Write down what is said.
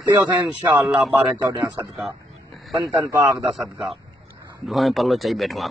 تے ہوسیں انشاءاللہ 12 14 صدقہ، پنجتن پاک دا صدقہ۔ ݙوہائیں پلو چائی ٻیٹھوں۔